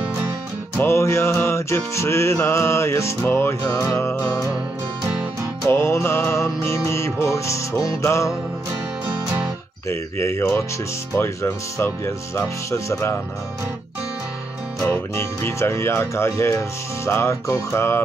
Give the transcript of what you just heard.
Moja dziewczyna jest moja, ona mi miłość swą da. Gdy w jej oczy spojrzę sobie zawsze z rana, to w nich widzę, jaka jest zakochana.